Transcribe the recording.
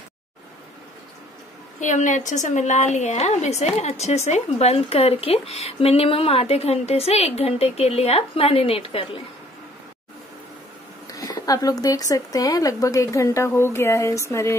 ये हमने अच्छे से मिला लिया है। अब इसे अच्छे से बंद करके मिनिमम आधे घंटे से 1 घंटे के लिए आप मैरिनेट कर लें। आप लोग देख सकते हैं लगभग 1 घंटा हो गया है इस।